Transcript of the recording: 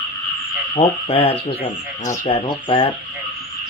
68 ว่าซั่น 58 68